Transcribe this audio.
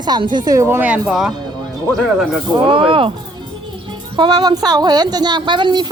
สั่นซื่อๆบ่แม่นบ่ โอ้ใช่กระสันกระโก โอ้ เลย เพราะว่าวังเสาร์เห็นจะย่างไปมันมี